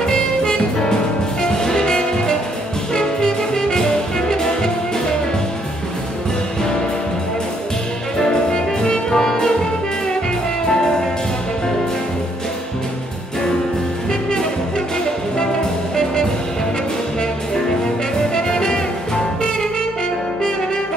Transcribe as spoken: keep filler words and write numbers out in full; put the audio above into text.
(no speech)